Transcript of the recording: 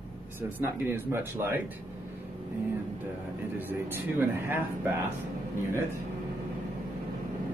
So it's not getting as much light, and it is a 2.5 bath unit.